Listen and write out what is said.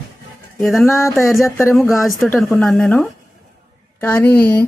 ఏదన్నా తయారు చేస్తారేమో గాజుతోటి అనుకున్నాను నేను, కానీ.